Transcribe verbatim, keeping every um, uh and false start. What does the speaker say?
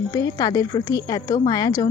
তাদের প্রতি এত মায়া।